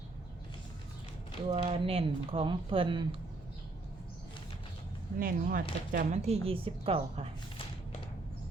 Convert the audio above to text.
ตัวเน้นของเพิ่น เน้นงวดประจำวันที่29ค่ะ